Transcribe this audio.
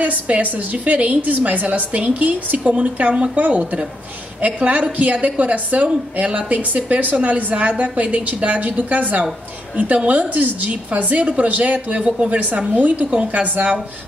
Peças diferentes, mas elas têm que se comunicar uma com a outra. É claro que a decoração, ela tem que ser personalizada com a identidade do casal. Então, antes de fazer o projeto, eu vou conversar muito com o casal.